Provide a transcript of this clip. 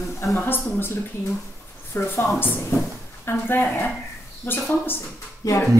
And my husband was looking for a pharmacy, and there was a pharmacy. Yeah.